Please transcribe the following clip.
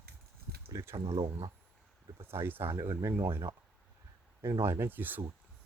เรียกชันรงค์เนาะหรือภาษาอีสานเอิ้นแมงน้อยเนาะ แมงน้อยแมงขี้สูด